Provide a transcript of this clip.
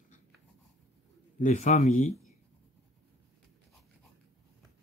Les familles.